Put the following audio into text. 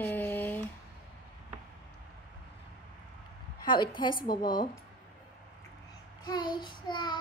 How it tastes, Bobo? Tastes.